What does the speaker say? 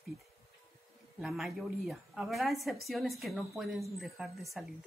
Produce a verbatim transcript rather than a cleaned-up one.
Pide. La mayoría. Habrá excepciones que no pueden dejar de salir.